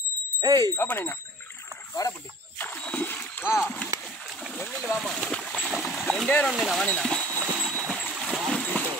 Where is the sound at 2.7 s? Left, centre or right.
Left.